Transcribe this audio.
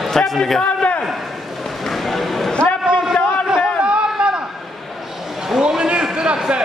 Tack så mycket. Släpp inte armen! Släpp inte armen! 2 minuter, Axel!